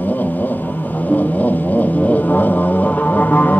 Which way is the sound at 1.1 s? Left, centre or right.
Left.